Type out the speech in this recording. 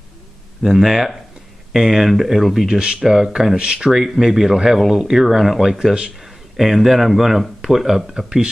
than that, and it'll be just kind of straight. Maybe it'll have a little ear on it like this. And then I'm going to put a piece